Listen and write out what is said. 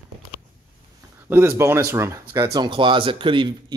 Look at this bonus room. It's got its own closet. Could